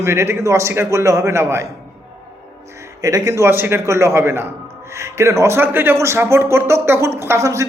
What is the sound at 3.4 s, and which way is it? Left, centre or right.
Speech, right.